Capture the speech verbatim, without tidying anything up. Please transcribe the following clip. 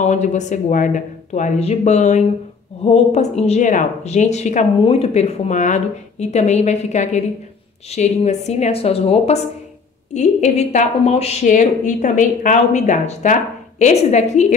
Onde você guarda toalhas de banho, roupas em geral. Gente, fica muito perfumado e também vai ficar aquele cheirinho assim, né, as suas roupas, e evitar o mau cheiro e também a umidade, tá? Esse daqui